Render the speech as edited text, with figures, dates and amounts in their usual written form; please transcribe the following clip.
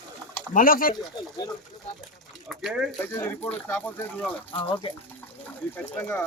మళ్ళీ ఒకసారి. ఓకే, దయచేసి రిపోర్ట్ చేపలు చేసి చూడాలి. ఓకే. ఇది ఖచ్చితంగా.